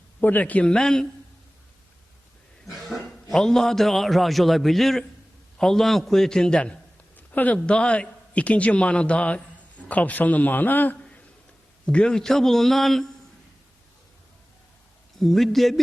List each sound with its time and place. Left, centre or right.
0.2 s a man's voice: left; by 1.0 s centre
2.6 s a man's voice: centre
7.2 s a man's voice: left
11.9 s a man's voice: centre
15.2 s a man's voice: centre